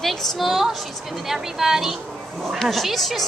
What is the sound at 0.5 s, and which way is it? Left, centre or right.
A child's voice, centre.